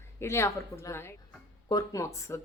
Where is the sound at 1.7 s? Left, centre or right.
Left.